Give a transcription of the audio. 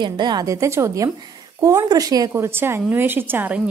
ഉണ്ട്. ആദ്യത്തെ ചോദ്യം, കൂൺ കൃഷിയെക്കുറിച്ച് അന്വേഷിച്ചറിഞ്ഞ്.